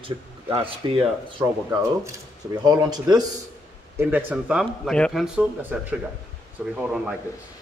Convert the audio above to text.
To spear throw a go. So we hold on to this, index and thumb, like a pencil, that's our trigger. So we hold on like this.